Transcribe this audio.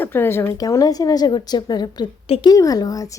আপনারা সবাই কেমন আছেন? আশা করছি আপনারা প্রত্যেকেই ভালো আছেন।